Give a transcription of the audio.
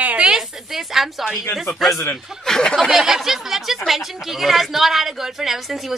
This, I'm sorry. Keegan for president. Okay, let's just mention Keegan has not had a girlfriend ever since he was